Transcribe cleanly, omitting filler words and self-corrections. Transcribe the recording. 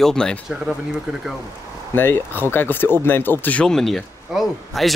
Opneemt. Zeggen dat we niet meer kunnen komen. Nee, gewoon kijken of hij opneemt op de John manier. Oh. Hij is